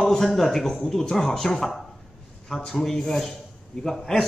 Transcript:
刀身的这个弧度正好相反，它成为一个 S。